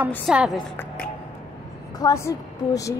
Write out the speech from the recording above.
I'm savage. Classic bougie.